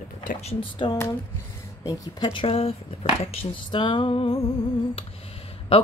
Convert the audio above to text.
The protection stone. Thank you, Petra, for the protection stone.